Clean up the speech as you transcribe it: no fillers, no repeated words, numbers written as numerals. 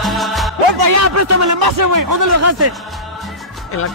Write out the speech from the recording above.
Ven para allá, préstame el envase, güey. ¿Dónde lo dejaste? En la